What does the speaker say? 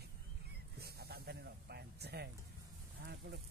Tak enteni no panceng. Aku.